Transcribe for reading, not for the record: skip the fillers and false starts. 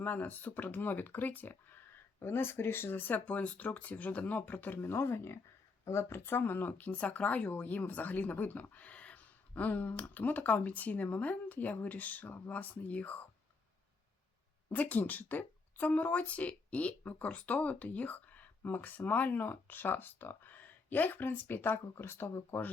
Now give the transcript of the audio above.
Мене супер давно відкриті. Вони, скоріше за все, по інструкції вже давно протерміновані, але при цьому, ну, кінця краю їм взагалі не видно. Тому така амбіційний момент, я вирішила, власне, їх закінчити в цьому році і використовувати їх максимально часто. Я їх, в принципі, і так використовую кожен.